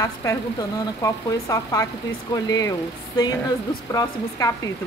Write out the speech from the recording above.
Se perguntando, Ana, qual foi o sofá que tu escolheu? Cenas dos próximos capítulos.